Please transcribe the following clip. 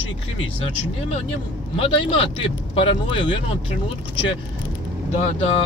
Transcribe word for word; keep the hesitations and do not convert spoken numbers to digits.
Krimić, znači nema njemu, mada ima te paranoje, u jednom trenutku će da, da.